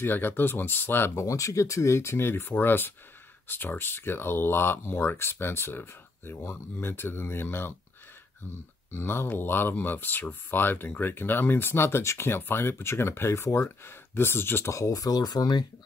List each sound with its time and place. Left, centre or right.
0.0 s speech: left
1.2 s speech: left